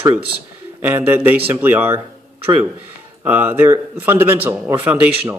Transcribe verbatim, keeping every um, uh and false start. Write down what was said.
Truths, and that they simply are true. Uh, they're fundamental or foundational.